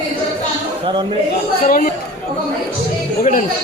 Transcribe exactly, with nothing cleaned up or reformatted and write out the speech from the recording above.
నేను చెప్తాను. Sir, one minute. Sir, one minute. ఒక మంచి. Okay, done.